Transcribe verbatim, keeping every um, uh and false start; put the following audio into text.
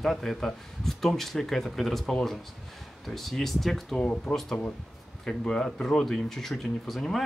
Это в том числе какая-то предрасположенность. То есть есть те, кто просто вот как бы от природы им чуть-чуть они позанимаются,